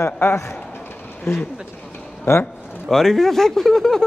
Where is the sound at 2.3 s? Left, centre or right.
Left.